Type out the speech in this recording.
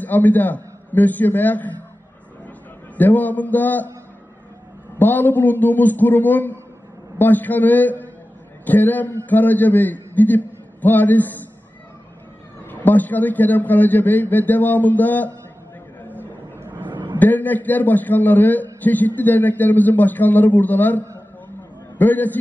Amida Monsieur Maire. Devamında bağlı bulunduğumuz kurumun başkanı Kerem Karacabey, Didip Paris Başkanı Kerem Karacabey ve devamında dernekler başkanları, çeşitli derneklerimizin başkanları buradalar. Böylesi.